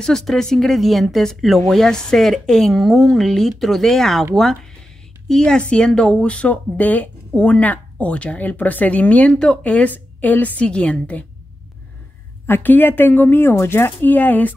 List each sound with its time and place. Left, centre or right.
0.0 s speech: centre
5.3 s speech: centre
12.4 s speech: left